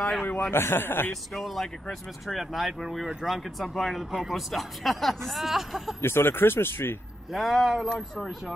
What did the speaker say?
We stole like a Christmas tree at night when we were drunk at some point, and the popo stopped us. You stole a Christmas tree? Yeah, long story short.